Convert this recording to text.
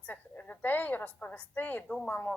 Цих людей розповісти і думаємо.